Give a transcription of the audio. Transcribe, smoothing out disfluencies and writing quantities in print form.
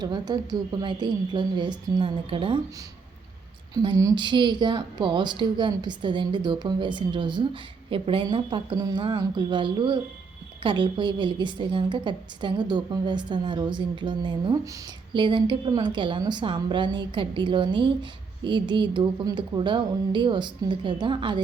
తర్వాత ధూపం అయితే ఇంట్లో వేస్తున్నాను. ఇక్కడ మంచిగా పాజిటివ్గా అనిపిస్తుంది అండి ధూపం వేసిన రోజు. ఎప్పుడైనా పక్కనున్న అంకుల్ వాళ్ళు కర్రల పొయ్యి వెలిగిస్తే కనుక ఖచ్చితంగా ధూపం వేస్తాను ఆ రోజు ఇంట్లో నేను. లేదంటే ఇప్పుడు మనకి ఎలానో సాంబ్రాణి కడ్డీలోని ఇది ధూపంది కూడా ఉండి వస్తుంది కదా, అది.